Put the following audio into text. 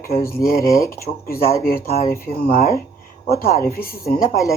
Közleyerek çok güzel bir tarifim var. O tarifi sizinle paylaşacağım.